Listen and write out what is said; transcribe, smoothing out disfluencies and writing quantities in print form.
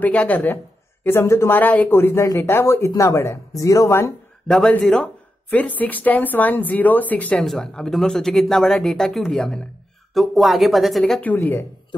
पे क्या कर रहे हैं कि समझो तुम्हारा एक ओरिजिनल डेटा है वो इतना बड़ा है, 0 1 0 0, फिर 6 times 1 0 6 times 1। अभी तुम लोग सोचो कि इतना बड़ा डेटा क्यों लिया मैंने, तो वो आगे पता चलेगा क्यों लिया है। तो।